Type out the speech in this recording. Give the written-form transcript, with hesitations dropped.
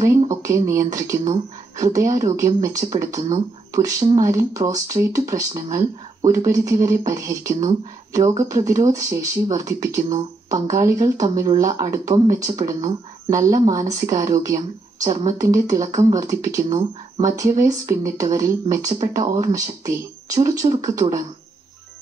ഒക്കെ നിയന്ത്രിക്കുന്നു, ഹൃദയാരോഗ്യം മെച്ചപ്പെടുത്തുന്നു, പുരുഷന്മാരിൽ പ്രോസ്റ്റേറ്റ് പ്രശ്നങ്ങൾ ഒരു പരിധിവരെ പരിഹരിക്കുന്നു, രോഗപ്രതിരോധ ശേഷി വർദ്ധിപ്പിക്കുന്നു, പങ്കാളികൾ തമ്മിലുള്ള അടുപ്പം മെച്ചപ്പെടുന്നു, നല്ല മാനസികാരോഗ്യം, ചർമ്മത്തിന്റെ തിളക്കം വർദ്ധിപ്പിക്കുന്നു, മധ്യവയസ് പിന്നിട്ടവരിൽ മെച്ചപ്പെട്ട ഓർമ്മശക്തി, ചുറുചുറുക്ക് തുടങ്ങും.